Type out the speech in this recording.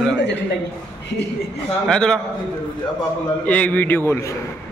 है थोड़ा एक वीडियो कॉल।